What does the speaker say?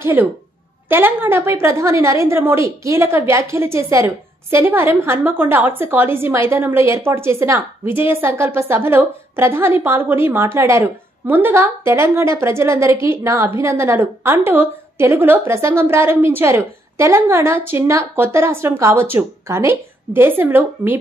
వ్యాఖ్యలు. తెలంగాణపై ప్రధాని నరేంద్ర మోడీ కీలక వ్యాఖ్యలు చేశారు. శనివారం హన్మకొండ ఆర్ట్స్ కాలేజీ మైదానంలో ఏర్పాటు చేసిన విజయ సంకల్ప సభలో ప్రధాని పాల్గొని మాట్లాడారు. ముందుగా తెలంగాణ ప్రజలందరికీ నా అభినందనలు అంటూ తెలుగులో ప్రసంగం ప్రారంభించారు. తెలంగాణ చిన్న కొత్త రాష్ట్రం కావచ్చు, కానీ దేశంలో మీ